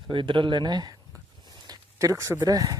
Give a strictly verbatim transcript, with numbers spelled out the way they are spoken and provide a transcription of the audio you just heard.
So ಇದರಲ್ಲೇ ತಿರುಗಿಸಿದ್ರೆ.